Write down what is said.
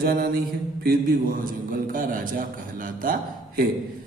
खजाना नहीं है, फिर भी वह जंगल का राजा कहलाता है।